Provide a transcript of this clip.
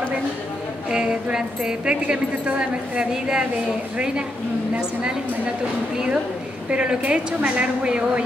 Durante prácticamente toda nuestra vida de reinas nacionales, mandato cumplido, pero lo que ha hecho Malargüe hoy.